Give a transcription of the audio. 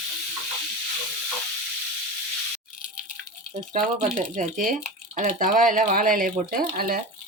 ஸ்டவ்வை பற்ற வச்சாச்சு. அதில் தவாயில் வாழை இலையை போட்டு அதில்.